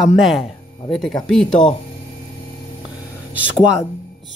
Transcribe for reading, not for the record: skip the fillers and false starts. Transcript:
A me, avete capito?